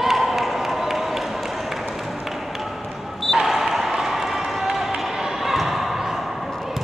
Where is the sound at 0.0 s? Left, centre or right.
Centre.